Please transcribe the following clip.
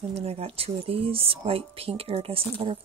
And then I got two of these white pink iridescent butterflies.